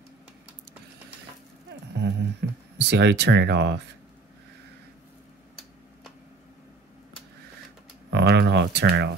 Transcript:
Let's see how you turn it off. Oh, I don't know how to turn it off.